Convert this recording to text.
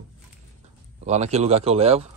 Lá naquele lugar que eu levo.